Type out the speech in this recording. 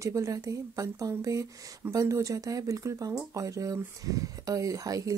रहते हैं, बंद पाँव पे बंद हो जाता है बिल्कुल पाँव, और हाई हील।